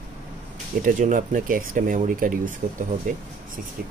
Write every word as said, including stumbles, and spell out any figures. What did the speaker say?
এটার জন্য আপনাকে extra memory card use করতে হবে সিক্সটি।